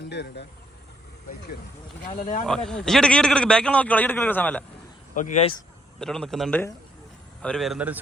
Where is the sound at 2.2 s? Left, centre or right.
Centre.